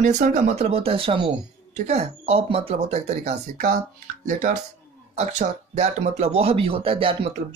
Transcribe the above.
Nation का मतलब होता है समूह, ठीक है। ऑफ मतलब होता है एक तरीका से का, लेटर्स अक्षर, दैट मतलब वह भी होता है, दैट मतलब।